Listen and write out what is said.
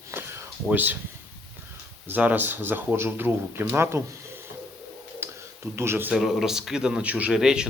Ось зараз заходжу в другу кімнату. Тут дуже все розкидано, чужі речі.